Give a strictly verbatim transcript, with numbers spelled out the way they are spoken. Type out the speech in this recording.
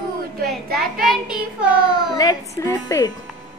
Two twelves are twenty-four. Let's repeat.